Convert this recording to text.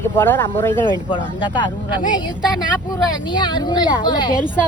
போனவர் 50 ரூபாய்க்கு தான் வேண்டி போனோம். இந்த அக்கா 60 ரூபா. இதுதான் 40 ரூபா. நீ 60 ரூபாய்க்கு பெருசா.